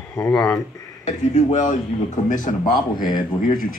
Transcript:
Hold on. If you do well, you will commission a bobblehead. Well, here's your